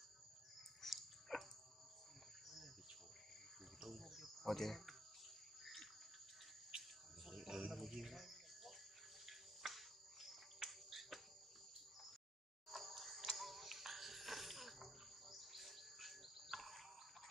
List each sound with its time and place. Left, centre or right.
0.8 s dog: centre
4.4 s cricket: centre
6.7 s cricket: right
7.7 s cricket: centre
12.6 s music: centre
13.4 s cricket: centre